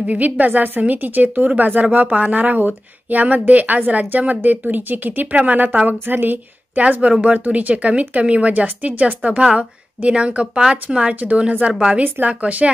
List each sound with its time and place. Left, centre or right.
0.0 s speech: right
5.3 s a woman's voice: right
5.8 s speech: right
6.9 s a woman's voice: right